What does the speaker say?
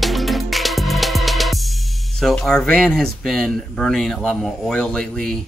So our van has been burning a lot more oil lately.